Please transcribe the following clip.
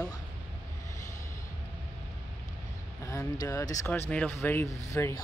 And this car is made of very, very